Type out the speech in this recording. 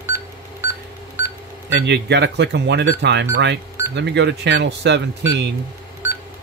And you got to click them one at a time, right? Let me go to channel 17.